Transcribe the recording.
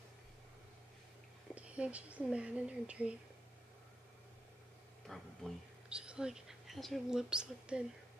Do you think she's mad in her dream? Probably. She's like, has her lips sucked in.